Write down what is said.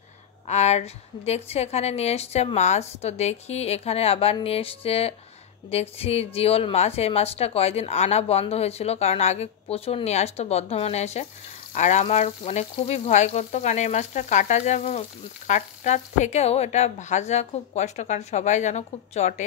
আর দেখছি এখানে নিয়ে এসছে মাছ, তো দেখি এখানে আবার নিয়ে এসছে দেখছি জিওল মাছ। এই মাছটা কয়দিন আনা বন্ধ হয়েছিল, কারণ আগে প্রচুর নিয়ে আসতো বর্ধমানে এসে। আর আমার মানে খুবই ভয় করতো, কারণ এই মাছটা কাটার থেকেও এটা ভাজা খুব কষ্ট, কারণ সবাই যেন খুব চটে।